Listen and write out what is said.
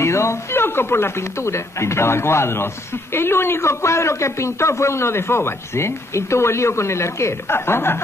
Loco por la pintura. Pintaba cuadros. El único cuadro que pintó fue uno de Fobal. ¿Sí? Y tuvo lío con el arquero.